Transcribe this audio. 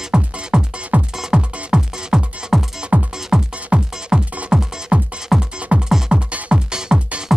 (no speech)